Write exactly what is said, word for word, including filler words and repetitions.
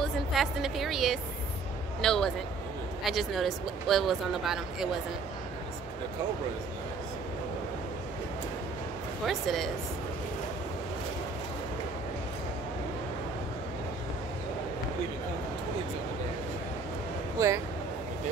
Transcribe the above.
Was in Fast and the Furious. No, it wasn't. I just noticed what was on the bottom. It wasn't. The Cobra is nice. Of course it is. It even comes with twins on the dash. Where?